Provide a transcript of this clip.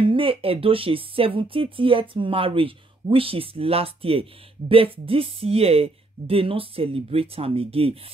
May Edochie 17th year marriage, which is last year, but this year they not celebrate am again.